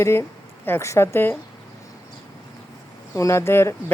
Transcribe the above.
একসাথে ওনাদের।